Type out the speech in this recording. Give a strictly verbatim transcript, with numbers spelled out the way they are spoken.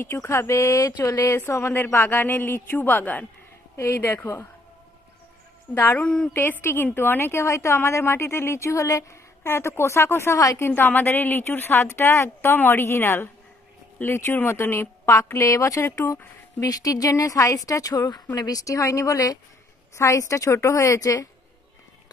লিচু খাবে চলে এসো আমাদের বাগানে, লিচু বাগান। এই দেখো দারুণ টেস্টি কিন্তু। অনেকে হয়তো আমাদের মাটিতে লিচু হলে তো কোষা কোষা হয়, কিন্তু আমাদের এই লিচুর স্বাদটা একদম অরিজিনাল লিচুর মতনই। পাকলে এবছর একটু বৃষ্টির জন্য সাইজটা ছোট, মানে বৃষ্টি হয়নি বলে সাইজটা ছোট হয়েছে।